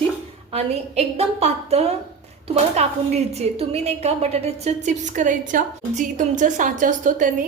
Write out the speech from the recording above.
आणि एकदम पातळ तुम्हाला कापून घ्यायची आहे. तुम्ही नाही का बटाट्याच्या चिप्स करायच्या, जी तुमचा साचा असतो त्यांनी.